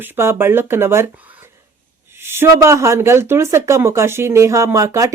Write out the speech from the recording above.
Pushpa ಬಳ್ಳಕ್ಕನವರ್, Shobha Hangal, ತುಳಸಕ್ಕ Mokashi, Neha.